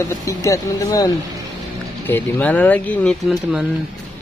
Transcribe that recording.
Dapat 3 teman-teman. Oke, di mana lagi nih teman-teman?